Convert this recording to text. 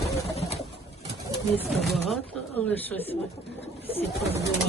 Міста багато, але щось ми всі позбивали.